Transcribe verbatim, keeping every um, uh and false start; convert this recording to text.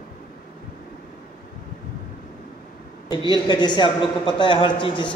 J B L का जैसे आप लोग को पता है हर चीज़।